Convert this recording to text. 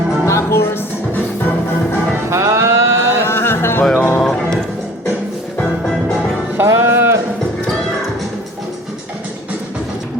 Dark Horse. Hi. 반가워요. Hi.